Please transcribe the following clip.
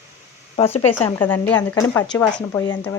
పసుపు వేసాం కదండి, అందుకని పచ్చి వాసన పోయేంత.